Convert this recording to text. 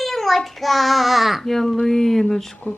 Ялиночка. Ялиночку.